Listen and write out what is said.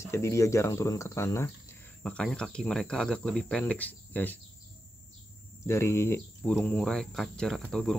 Jadi dia jarang turun ke tanah, makanya kaki mereka agak lebih pendek guys dari burung murai, kacer, atau burung.